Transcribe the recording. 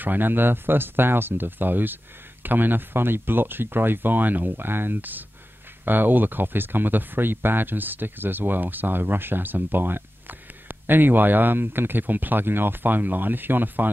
Train, and the first 1,000 of those come in a funny blotchy grey vinyl, and all the copies come with a free badge and stickers as well, so rush out and buy it. Anyway, I'm going to keep on plugging our phone line. If you want to phone